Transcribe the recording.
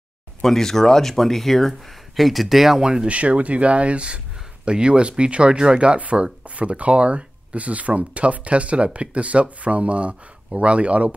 Bundy's Garage, Bundy here. Hey, today I wanted to share with you guys a USB charger I got for the car. This is from Tough Tested. I picked this up from O'Reilly Auto.